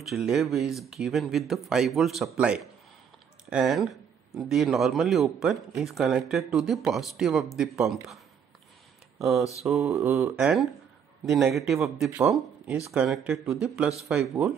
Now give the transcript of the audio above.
Relay is given with the 5 volt supply, and the normally open is connected to the positive of the pump. And the negative of the pump is connected to the plus 5 volt.